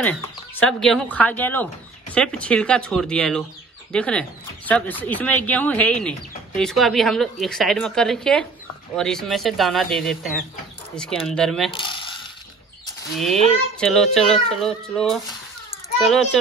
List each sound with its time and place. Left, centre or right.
0.6 s speech: centre
11.7 s speech: centre
13.1 s speech: centre